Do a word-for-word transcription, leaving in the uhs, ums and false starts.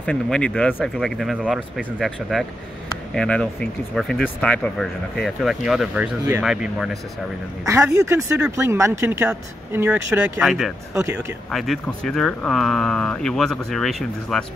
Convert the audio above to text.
Often when it does, I feel like it demands a lot of space in the extra deck, and I don't think it's worth in this type of version, okay? I feel like in other versions Yeah. it might be more necessary than needed. Have you considered playing Mankin Cat in your extra deck? I did. Okay, okay. I did consider, uh, it was a consideration in this last